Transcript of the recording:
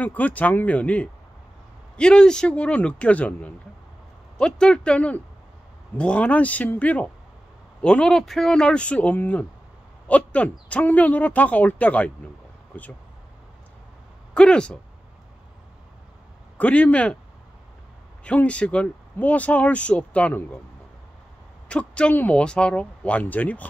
그 장면이 이런 식으로 느껴졌는데 어떨 때는 무한한 신비로 언어로 표현할 수 없는 어떤 장면으로 다가올 때가 있는 거예요. 그죠? 그래서 그림의 형식을 모사할 수 없다는 건 특정 모사로 완전히.